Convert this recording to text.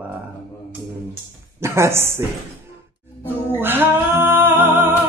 Asik. Tuhan.